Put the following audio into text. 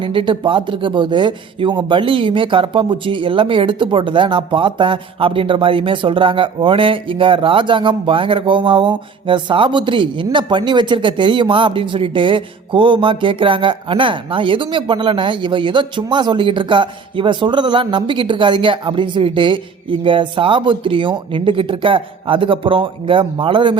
நின்றுட்டு பார்த்துருக்க போது இவங்க பள்ளியுமே கரப்பாம்பூச்சி எல்லாமே எடுத்து போட்டதை நான் பார்த்தேன் அப்படின்ற மாதிரியுமே சொல்கிறாங்க. உடனே இங்கே ராஜாங்கம் பயங்கர கோபமாகவும் இங்கே சாபுத்ரி என்ன பண்ணி வச்சிருக்க தெரியுமா அப்படின்னு சொல்லிட்டு கோபமாக கேட்குறாங்க. அண்ணா நான் எதுவுமே பண்ணலைண்ணே, இவ ஏதோ சும்மா சொல்லிக்கிட்டு இருக்கா, இவ சொல்கிறதெல்லாம் நம்பிக்கிட்டு இருக்காதீங்க அப்படின்னு சொல்லிட்டு இங்கே சாபுத்திரியும் நின்றுக்கிட்டு இருக்க. அதுக்கப்புறம் இங்கே மலருமே.